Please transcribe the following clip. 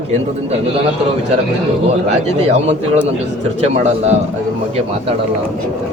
ಕೇಂದ್ರದಿಂದ ಅನುದಾನ ತರುವ ವಿಚಾರ ಕುರಿತು ರಾಜ್ಯದ ಯಾವ ಮಂತ್ರಿಗಳು ನನ್ನ ಜೊತೆ ಚರ್ಚೆ ಮಾಡಲ್ಲ, ಅದ್ರ ಬಗ್ಗೆ ಮಾತಾಡಲ್ಲ ಅಂತ.